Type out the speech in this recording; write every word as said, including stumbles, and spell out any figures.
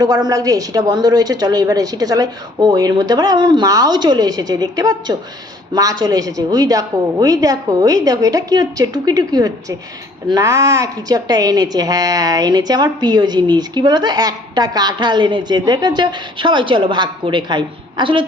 গরম লাগছে, এসিটা বন্ধ রয়েছে, চলো এবার এসিটা চালাই। ও এর মধ্যে আবার আমার মাও চলে এসেছে, দেখতে পাচ্ছ? মা চলে এসেছে। ওই দেখো, ওই দেখো, ওই দেখো, এটা কি হচ্ছে? টুকি টুকি হচ্ছে না, কিছু একটা এনেছে। হ্যাঁ এনেছে আমার প্রিয় জিনিস, কি বলো তো, একটা কাঁঠাল এনেছে, দেখেছো? সবাই চলো ভাগ করে খাই। আসলে।